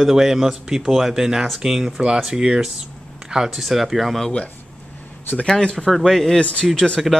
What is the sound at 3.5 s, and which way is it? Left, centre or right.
Speech, centre.